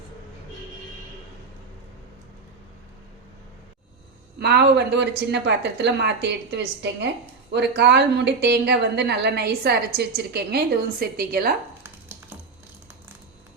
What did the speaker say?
மாவு வந்து ஒரு சின்ன பாத்திரத்தில் மாற்றி எடுத்து வச்சுட்டேங்க. ஒரு கால் முடி தேங்காய் வந்து நல்லா நைஸாக அரைச்சி வச்சுருக்கேங்க. இதுவும் சேர்த்திக்கலாம்.